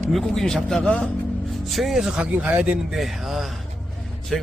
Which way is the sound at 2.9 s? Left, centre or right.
Centre.